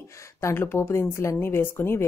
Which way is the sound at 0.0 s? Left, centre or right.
Left.